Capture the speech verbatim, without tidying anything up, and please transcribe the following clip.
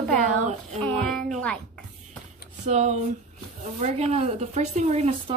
Bell and like. And like. So we're gonna, the first thing we're gonna start.